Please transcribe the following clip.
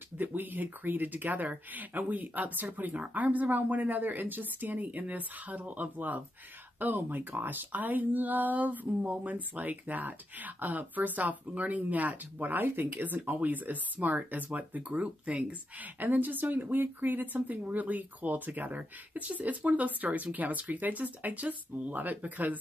that we had created together. And we started putting our arms around one another and just standing in this huddle of love. Oh my gosh, I love moments like that. First off, learning that what I think isn't always as smart as what the group thinks. And then just knowing that we had created something really cool together. It's one of those stories from Canvas Creek. I just love it because